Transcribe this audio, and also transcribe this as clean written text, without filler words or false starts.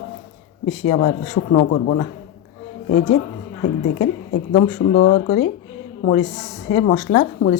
বেশি আবার শুকনো করব না। এই যে দেখেন একদম সুন্দর করে মরিচের মশলার মরিচ।